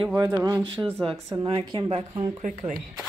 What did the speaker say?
Wore the wrong shoes, so now I came back home quickly.